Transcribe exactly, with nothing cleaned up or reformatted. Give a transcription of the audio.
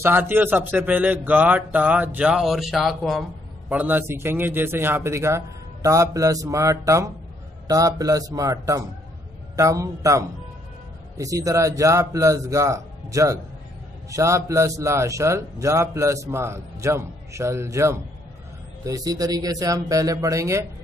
साथियों, सबसे पहले गा, टा, जा और शा को हम पढ़ना सीखेंगे। जैसे यहाँ पे दिखा टा प्लस मा टम, टा प्लस मा टम, टम टम। इसी तरह जा प्लस गा जग, शा प्लस ला शल, जा प्लस मा जम, शलजम। तो इसी तरीके से हम पहले पढ़ेंगे।